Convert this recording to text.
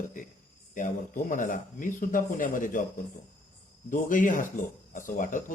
करते. त्यावर तो म्हणाला, मी सुद्धा पुण्यामध्ये जॉब करतो. दोघेही हसलो. असं वाटत.